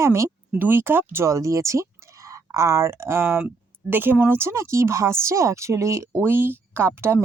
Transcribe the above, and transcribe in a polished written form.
আমি 2 কাপ জল দিয়েছি। আর দেখে মনে হচ্ছে না কি ভাসছে, অ্যাকচুয়ালি ওই কাপটা।